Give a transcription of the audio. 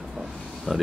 Ha,